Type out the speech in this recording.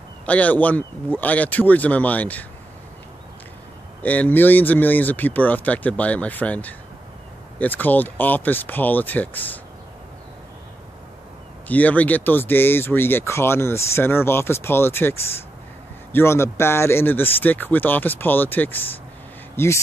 I got two words in my mind. And millions and millions of people are affected by it, my friend. It's called office politics. Do you ever get those days where you get caught in the center of office politics? You're on the bad end of the stick with office politics. You